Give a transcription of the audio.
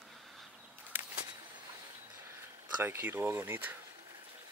3 Kilo Orgonit.